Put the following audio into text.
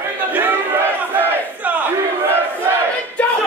USA! USA!